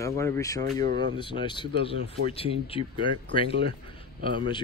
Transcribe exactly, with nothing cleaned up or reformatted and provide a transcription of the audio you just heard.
I'm going to be showing you around this nice two thousand fourteen Jeep Wrangler. Um, as you